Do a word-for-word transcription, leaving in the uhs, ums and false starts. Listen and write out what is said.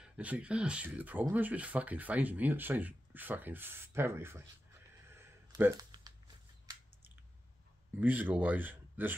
It's like, ah, I see what the problem is, but it's fucking fine to me. It sounds fucking perfectly fine. But musical wise, this